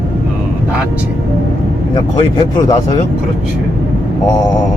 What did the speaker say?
낫지. 그냥 거의 100% 나서요? 그렇지. 아.